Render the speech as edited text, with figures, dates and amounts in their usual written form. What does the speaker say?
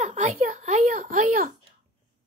Aya, aya, aya.